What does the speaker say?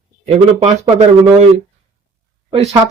এগুলো 5 পাতার গুলো ওই 7।